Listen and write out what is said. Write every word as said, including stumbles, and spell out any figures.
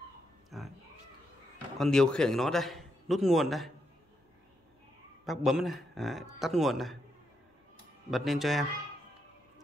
Đấy. Còn điều khiển nó đây, nút nguồn đây, bác bấm này, đấy, tắt nguồn này, bật lên cho em.